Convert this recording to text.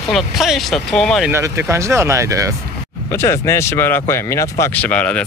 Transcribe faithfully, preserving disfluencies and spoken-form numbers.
その大した遠回りになるっていう感じではないです。こちらですね、芝浦公園、港パーク芝浦です。